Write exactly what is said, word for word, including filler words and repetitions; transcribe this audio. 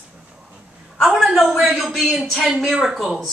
I want to know where you'll be in ten miracles.